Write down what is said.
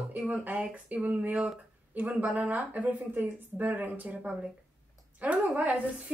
Even eggs, even milk, even banana, everything tastes better in Czech Republic. I don't know why, I just feel.